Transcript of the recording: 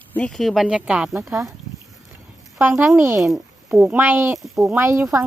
นี่คือบรรยากาศนะคะ ฟังทั้งนี้ปลูกไม้ปลูกไม้อยู่ฟัง